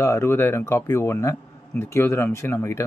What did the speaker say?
60,000 copy ஓடின இந்த Kyocera machine நம்மக்கிட்ட.